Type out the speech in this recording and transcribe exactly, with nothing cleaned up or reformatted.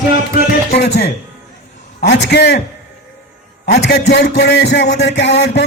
আপনাদের করেছে। আজকে আজকে জোর করে এসে আমাদেরকে আওয়াজ বন্ধ।